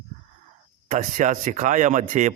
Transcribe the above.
తస్య శిఖాయ మధ్యే.